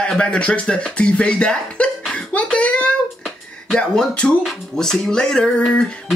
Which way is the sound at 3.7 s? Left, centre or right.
Centre.